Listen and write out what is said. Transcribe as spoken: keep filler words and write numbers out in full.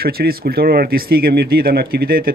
Shoqërisë Kulturore Artistike Mirdita në aktivitetet.